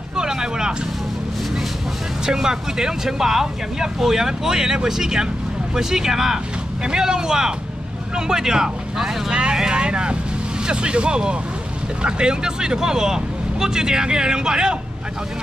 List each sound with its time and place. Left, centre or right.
0.1 s vehicle: centre
2.2 s speech: centre
9.3 s speech: right